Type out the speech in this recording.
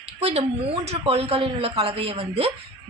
இப்போ இந்த மூன்று பொருட்களில் உள்ள கலவையை வந்து